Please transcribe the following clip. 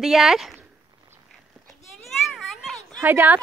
Hadi gel. Geliyorum anne. Hadi at.